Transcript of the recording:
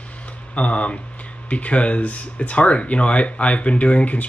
Because it's hard. You know, I've been doing